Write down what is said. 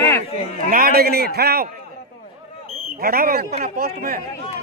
ना डेगनी ठड़ाओ ठड़ा बाबू पोस्ट में।